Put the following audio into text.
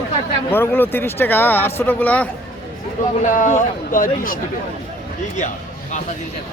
বড়গুলো 30 টাকা, আর ছোটোগুলা? ছোটগুলা 20 দিবে।